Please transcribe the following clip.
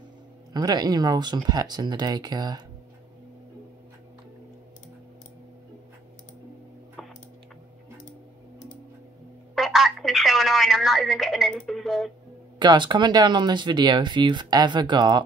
I'm going to enroll some pets in the daycare. They're actually so annoying. I'm not even getting anything good. Guys, comment down on this video if you've ever got